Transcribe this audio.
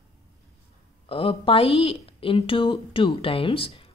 Pi into 2 times.